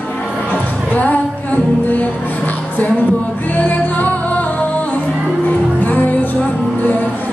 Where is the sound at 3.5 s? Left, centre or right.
Left.